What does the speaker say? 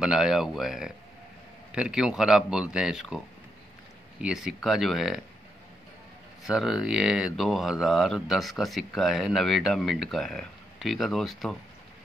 बनाया हुआ है, फिर क्यों ख़राब बोलते हैं इसको? ये सिक्का जो है सर, ये 2010 का सिक्का है, नवेडा मिंट का है। ठीक है दोस्तों।